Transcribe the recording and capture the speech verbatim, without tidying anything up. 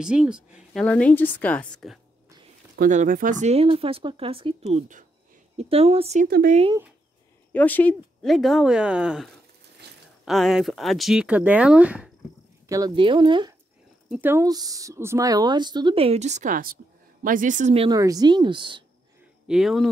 Ela nem descasca. Quando ela vai fazer, ela faz com a casca e tudo. Então, assim também, eu achei legal a, a, a dica dela, que ela deu, né? Então, os, os maiores, tudo bem, eu descasco. Mas esses menorzinhos, eu não.